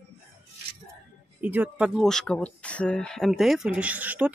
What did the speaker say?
Идет подложка вот МДФ или что.